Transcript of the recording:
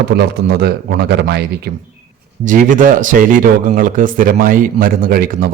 പുലർത്തുന്നത് ഗുണകരമായിരിക്കും. ജീവിത ശൈലീ രോഗങ്ങൾക്ക് സ്ഥിരമായി മരുന്ന് കഴിക്കുന്നവർ.